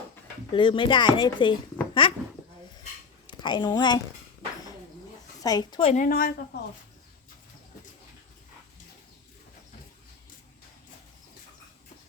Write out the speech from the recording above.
ลืมไม่ได้นะ FC ฮะ ไข่หนูไง ใส่ถ้วยน้อยๆก็พอ